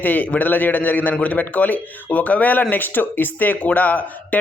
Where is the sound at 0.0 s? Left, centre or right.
Left.